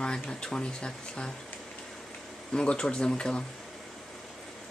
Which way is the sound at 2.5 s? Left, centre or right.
Centre.